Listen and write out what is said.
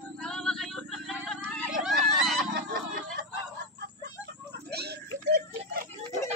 Tawa kayo.